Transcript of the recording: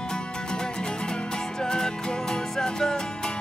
When your rooster crows at the